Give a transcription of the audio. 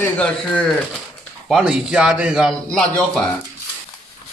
这个是往里加这个辣椒粉。